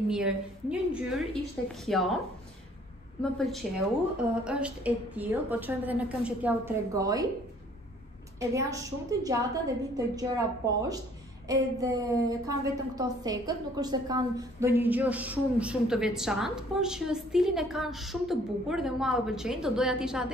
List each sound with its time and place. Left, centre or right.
0.1 s a woman's voice: centre
3.2 s a woman's voice: centre
8.4 s a woman's voice: centre